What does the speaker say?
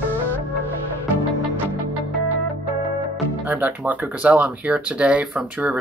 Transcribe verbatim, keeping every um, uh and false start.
I'm Doctor Mark Cucuzzella. I'm here today from Two Rivers.